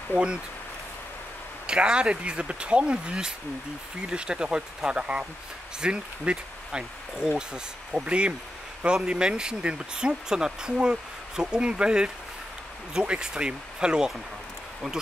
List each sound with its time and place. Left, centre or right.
0.1 s speech: centre
1.7 s speech: centre